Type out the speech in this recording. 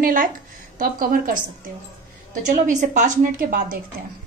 लायक, तो आप कवर कर सकते हो। तो चलो अभी इसे 5 मिनट के बाद देखते हैं।